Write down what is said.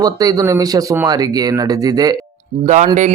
45 ನಿಮಿಷ ಸುಮಾರಿಗೆ ನಡೆದಿದೆ. ದಾಂಡೇಲಿ.